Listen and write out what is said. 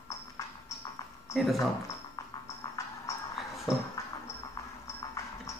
Intressant. Så.